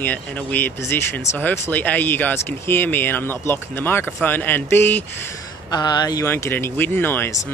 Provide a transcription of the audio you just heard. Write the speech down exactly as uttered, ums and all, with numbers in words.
It in a weird position, so hopefully A, you guys can hear me and I'm not blocking the microphone, and B, uh, you won't get any wind noise.